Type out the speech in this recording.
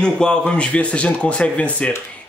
No qual vamos ver se a gente consegue vencer.